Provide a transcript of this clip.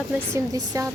На 70.